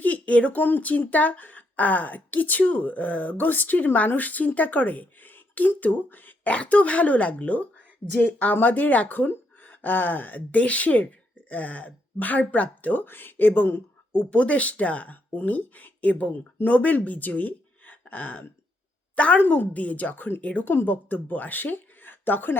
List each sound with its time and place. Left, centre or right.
0.0 s speech: left
6.5 s speech: left
8.0 s speech: right
8.5 s speech: left
13.0 s speech: left
14.1 s a woman's voice: left
19.4 s speech: left
20.4 s speech: left
20.7 s speech: left